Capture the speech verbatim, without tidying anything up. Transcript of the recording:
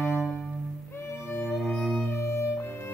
(no speech)